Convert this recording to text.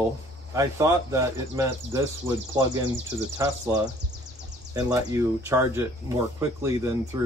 I thought that it meant this would plug into the Tesla and let you charge it more quickly than through.